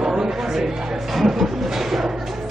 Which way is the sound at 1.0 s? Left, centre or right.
Centre.